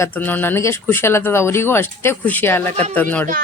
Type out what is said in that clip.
ನೋಡಿ. ನನಗೆ ಎಷ್ಟು ಖುಷಿ ಆಗ್ಲತ್ತದ, ಅವರಿಗೂ ಅಷ್ಟೇ ಖುಷಿ ಆಗ್ಲಕತ್ತದ ನೋಡಿ.